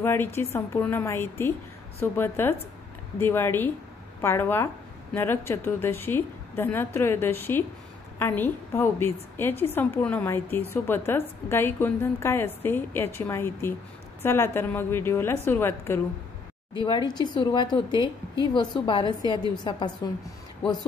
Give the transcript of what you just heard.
दिवाळीची संपूर्ण माहिती सोबतच दिवाळी, पाडवा, नरक चतुर्दशी, धनत्रयोदशी आणि भाऊबीज याची संपूर्ण माहिती, सोबतच गाई गोंधन काय असते याची माहिती. चला तर मग व्हिडिओला सुरुवात करू. दिवाळीची सुरुवात होते ही वसुबारस या दिवसापासून. वसु.